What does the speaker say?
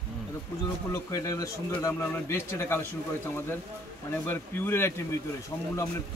এটা পুজোর উপলক্ষে এটা সুন্দর আমরা বেস্ট এটা কালেকশন করেছি আমাদের, মানে একবার পিওরের আইটেম ভিতরে সম্পূর্ণ আপনার।